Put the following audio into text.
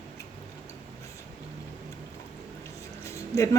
เด็ด